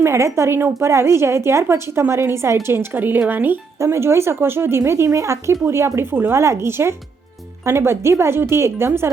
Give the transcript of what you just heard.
મેળે તરીને ઉપર આવી જાય ત્યાર પછી તમારે એની સાઈડ ચેન્જ કરી લેવાની. તમે જોઈ શકો છો, ધીમે ધીમે આખી પૂરી આપણી ફૂલવા લાગી છે અને બધી બાજુથી એકદમ સરસ.